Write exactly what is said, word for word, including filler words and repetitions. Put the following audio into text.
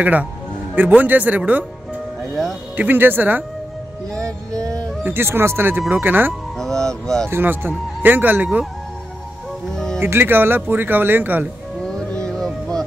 ఇక్కడ మీరు భోజనం చేశారా? ఇప్పుడు టిఫిన్ చేశారా? నేను తీసుకుని వస్తాను అయితే ఇప్పుడు, ఓకేనా? తీసుకుని వస్తాను. ఏం కావాలి నీకు? ఇడ్లీ కావాలా, పూరి కావాలా, ఏం కావాలి?